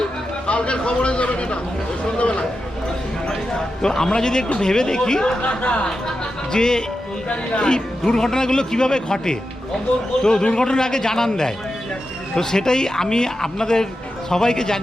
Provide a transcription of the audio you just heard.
কালকের খবরে দেবেন এটা সন্ধ্যাবেলা। তো আমরা যদি একটু ভেবে দেখি যে এই দুর্ঘটনাগুলো কিভাবে ঘটে, তো দুর্ঘটনার আগে জানান দেয়। তো সেটাই আমি আপনাদের সবাইকে জানিয়ে।